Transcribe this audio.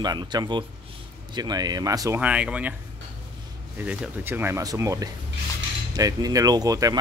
Bản 100V. Chiếc này mã số 2 các bác nhé. Để giới thiệu từ chiếc này mã số 1 đi. Đây những cái logo tem.